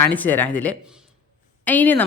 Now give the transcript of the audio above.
കാണിച്ചു തരാം ഇതിൽ. ഇനി.